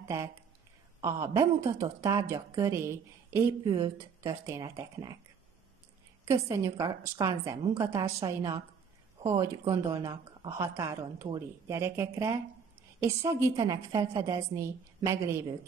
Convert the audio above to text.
A bemutatott tárgyak köré épült történeteknek. Köszönjük a Skanzen munkatársainak, hogy gondolnak a határon túli gyerekekre, és segítenek felfedezni meglévő.